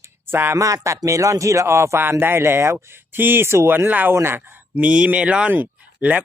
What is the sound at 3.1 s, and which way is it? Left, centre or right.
Speech, right.